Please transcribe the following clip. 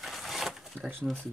Дальше у нас.